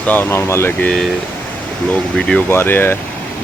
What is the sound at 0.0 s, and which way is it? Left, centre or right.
Speech, left.